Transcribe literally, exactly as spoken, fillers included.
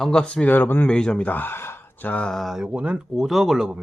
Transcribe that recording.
반갑습니다, 여러분. 메이저입니다. 자, 요거는 오더 글러브입니다.